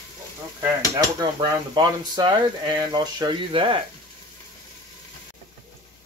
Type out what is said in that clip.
Okay, now we're going to brown the bottom side, and I'll show you that.